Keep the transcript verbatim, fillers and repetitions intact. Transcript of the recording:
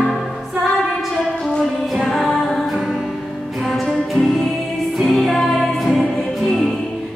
सारी चकोरियां काजल की सियाही से देखी।